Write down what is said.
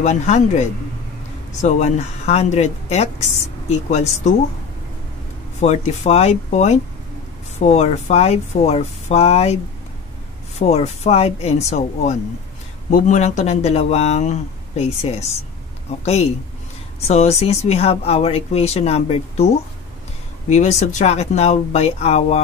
100. So 100x equals to 45.454545 and so on. Move mo lang to ng dalawang places. Okay. So since we have our equation number 2, we will subtract it now by our